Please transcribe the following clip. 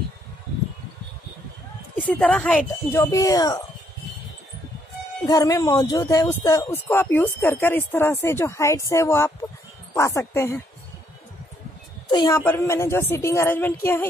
इसी तरह हाइट जो भी घर में मौजूद है उसको आप यूज़ कर कर इस तरह से जो हाइट्स है वो आप पा सकते हैं। तो यहाँ पर भी मैंने जो सीटिंग अरेंजमेंट किया है।